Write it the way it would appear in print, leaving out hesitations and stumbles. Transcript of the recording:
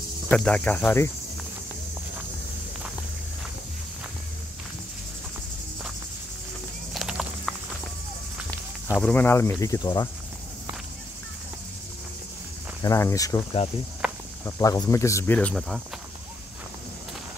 Πεντακάθαρη. Θα βρούμε ένα αλμυρίκι τώρα. Ένα ανίσκο, κάτι. Θα πλακωθούμε και στις μπύρες μετά.